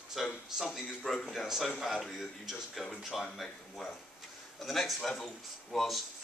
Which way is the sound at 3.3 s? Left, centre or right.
Centre.